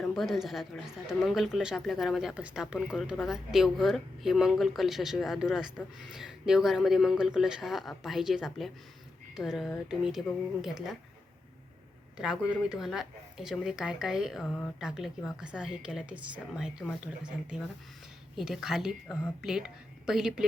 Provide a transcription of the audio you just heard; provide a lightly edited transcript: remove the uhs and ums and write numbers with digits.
बदल झाला थोडासा. आता मंगल कलश आपल्या घरामध्ये आपण स्थापन करतो. बघा, देवघर हे मंगल कलशाशिवाय अधुरं असतं. देवघरामध्ये मंगल कलश हा पाहिजेच आपल्या. तर तुम्ही इथे बघून घेतला. तर अगोदर मी तुम्हाला याच्यामध्ये काय काय टाकलं किंवा कसा हे केलं ते माहिती तुम्हाला थोडंसं सांगते. बघा, इथे खाली प्लेट, पहिली प्लेट.